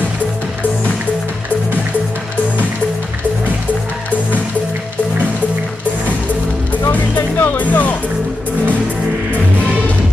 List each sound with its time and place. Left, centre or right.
6.9 s music: left